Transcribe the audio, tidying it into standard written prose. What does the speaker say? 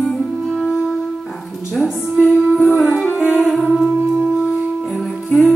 I can just be who I am, and I can.